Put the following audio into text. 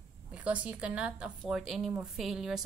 Because you cannot afford any more failures.